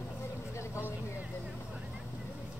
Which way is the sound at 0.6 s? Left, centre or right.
Left.